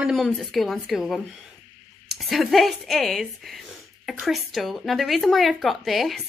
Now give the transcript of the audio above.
Of the mums at school on school run. So this is a crystal. Now the reason why I've got this